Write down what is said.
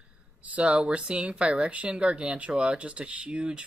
So we're seeing Phyrexian Gargantua, just a huge